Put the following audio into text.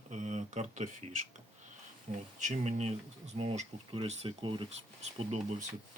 Карта фішка. От. Чим мені, знову ж повторюсь, цей коврик сподобався?